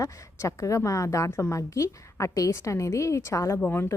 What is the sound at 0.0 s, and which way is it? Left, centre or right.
A woman's voice, left.